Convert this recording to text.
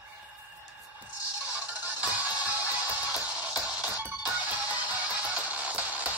(no speech)